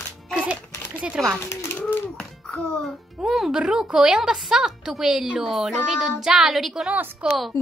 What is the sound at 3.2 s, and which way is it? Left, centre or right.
A woman's voice, centre.